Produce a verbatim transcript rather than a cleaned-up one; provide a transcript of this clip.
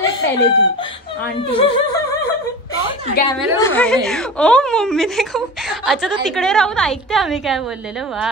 पहिले तू aunty. Camera. ओ mummy देखो. अच्छा, तो तिकडे राहून ऐकते आम्ही काय बोललेलं. वा.